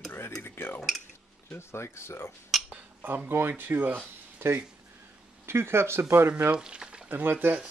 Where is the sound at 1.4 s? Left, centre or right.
Left.